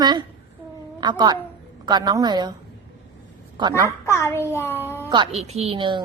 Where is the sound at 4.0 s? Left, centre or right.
Centre.